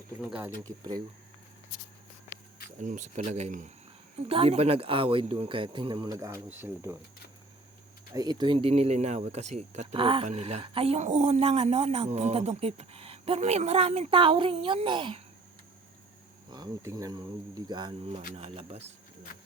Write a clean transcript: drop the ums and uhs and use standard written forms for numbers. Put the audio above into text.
Ito na galing kay Preu. Ano sa palagay mo? Di ba nag-away doon kaya tingnan mo nag-away sila doon. Ay ito hindi nila inaway kasi katropa nila. Ay, yung unang ano, nagpunta doon kay... Pero may maraming tao rin yun eh. Ah, tingnan mo hindi gaano manalabas.